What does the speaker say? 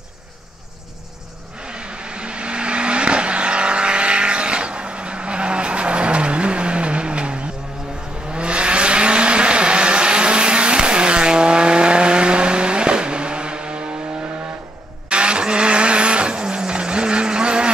(no speech)